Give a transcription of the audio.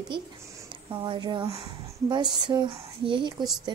और बस यही कुछ।